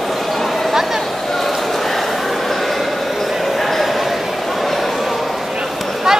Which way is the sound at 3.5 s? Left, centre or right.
Centre.